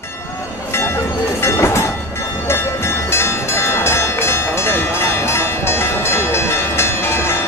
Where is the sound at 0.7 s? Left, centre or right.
Left.